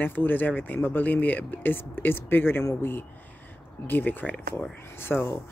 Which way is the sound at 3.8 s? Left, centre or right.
Left.